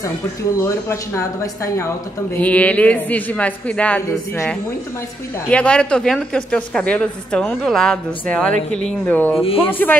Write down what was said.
Porque o loiro platinado vai estar em alta também. E ele exige mais cuidados, ele exige né? Muito mais cuidado. E agora eu tô vendo que os teus cabelos estão ondulados, né? Olha que lindo. Isso. Como que vai